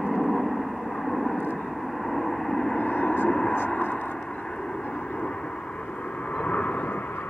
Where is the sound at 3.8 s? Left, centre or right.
Left.